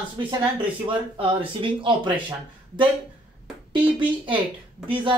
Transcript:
Transmission and receiving operation. Then TB8, these are